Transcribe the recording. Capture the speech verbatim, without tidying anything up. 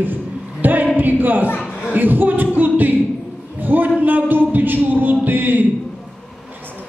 Дай приказ, и хоть куды, хоть на добычу руды.